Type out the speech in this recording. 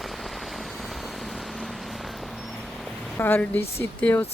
RDC-তেও।